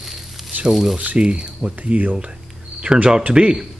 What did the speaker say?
So we'll see what the yield turns out to be.